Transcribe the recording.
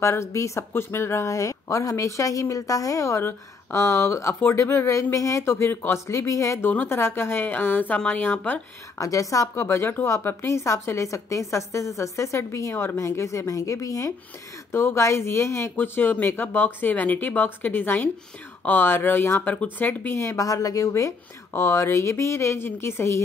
पर भी सब कुछ मिल रहा है और हमेशा ही मिलता है और अफोर्डेबल रेंज में है तो फिर कॉस्टली भी है, दोनों तरह का है सामान यहाँ पर। जैसा आपका बजट हो आप अपने हिसाब से ले सकते हैं। सस्ते से सस्ते सेट भी हैं और महंगे से महंगे भी हैं। तो गाइज़ ये हैं कुछ मेकअप बॉक्स से वैनिटी बॉक्स के डिज़ाइन और यहाँ पर कुछ सेट भी हैं बाहर लगे हुए और ये भी रेंज इनकी सही है।